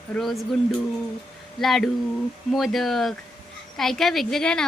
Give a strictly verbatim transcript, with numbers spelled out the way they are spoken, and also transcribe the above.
रोज गुंडू, लाडू, मोदक, काय काय वेगवेगळ्या नाव.